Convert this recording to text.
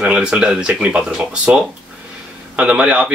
நாங்கள் ரிசல்ட் அதை செக் பண்ணி பார்த்துருக்கோம். ஸோ அந்த மாதிரி.